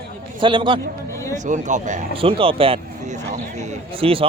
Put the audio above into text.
ใส่เลยมาก่อน 098 098 424 42